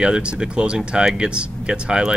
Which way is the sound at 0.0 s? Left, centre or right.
Centre.